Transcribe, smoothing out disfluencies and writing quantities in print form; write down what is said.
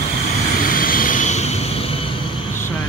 Że